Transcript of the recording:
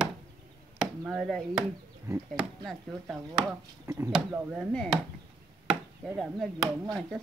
မၤဝဲဒၣ်အံၤ နၢ်ကၠိတၢ်ဝီ, ကဲဘျီဝဲမ့ၢ်, ကဲဒၣ်မ့ၢ်ဘျီမ့ၢ်